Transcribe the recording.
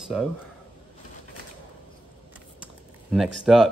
So next up,